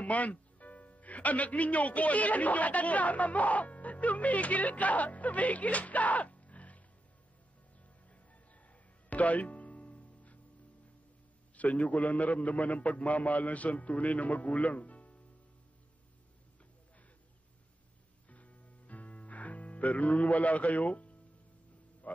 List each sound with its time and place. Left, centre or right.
0.0 s a man's voice: left
8.6 s music: left
11.5 s a man's voice: left
18.3 s music: left
22.0 s a sound: left